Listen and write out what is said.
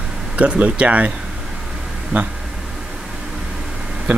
Kết lưỡi chai nè. Cái